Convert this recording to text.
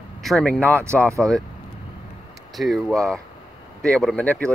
Trimming knots off of it to be able to manipulate.